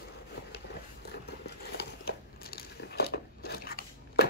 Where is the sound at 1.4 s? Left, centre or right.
Left.